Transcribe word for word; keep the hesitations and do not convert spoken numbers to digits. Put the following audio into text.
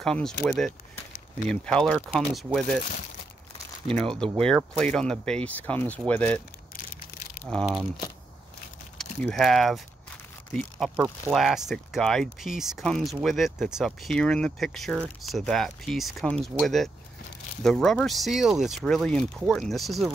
comes with it. The impeller comes with it. You know, the wear plate on the base comes with it. Um, you have the upper plastic guide piece comes with it that's up here in the picture. So that piece comes with it. The rubber seal that's really important. This is a